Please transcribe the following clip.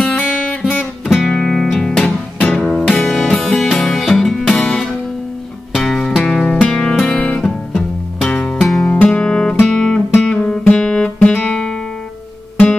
(no speech)